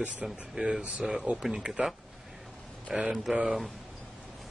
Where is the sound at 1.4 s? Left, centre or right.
Centre.